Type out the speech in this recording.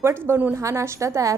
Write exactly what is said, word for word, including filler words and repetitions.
बनवून हा नाश्ता तयार.